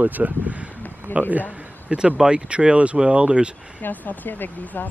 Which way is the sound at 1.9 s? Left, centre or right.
Right.